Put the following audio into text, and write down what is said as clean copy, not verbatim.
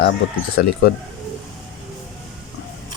Abot dito sa likod.